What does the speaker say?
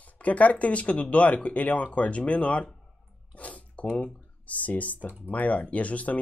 Porque a característica do dórico, ele é um acorde menor com sexta maior. E é justamente